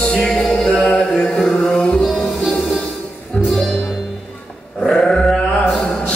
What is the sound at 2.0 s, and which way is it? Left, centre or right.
Music, centre.